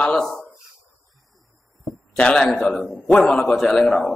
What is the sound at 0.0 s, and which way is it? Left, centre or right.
Speech, centre.